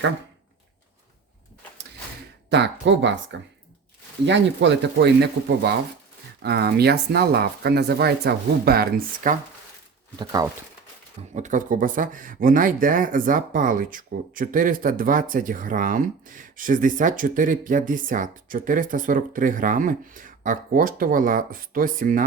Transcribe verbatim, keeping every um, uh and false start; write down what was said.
Так, ковбаска. Я ніколи такої не купував. А, м'ясна лавка, називається губернська. Така от. От така от ковбаса. Вона йде за паличку. чотириста двадцять грам, шістдесят чотири п'ятдесят, чотириста сорок три грами, а коштувала сто сімнадцять.